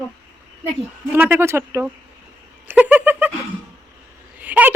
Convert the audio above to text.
দেখি। তোমার থেকেও ছোট্ট। এই।